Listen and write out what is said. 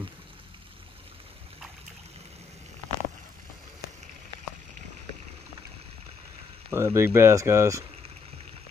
Look at that big bass, guys.